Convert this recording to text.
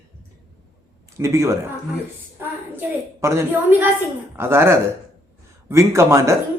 നിബിക്ക് പറയാം. എനിക്കറിയാം. പറഞ്ഞു. വ്യോമിക സിംഗ്. അതാരാ അത്? Wing commander.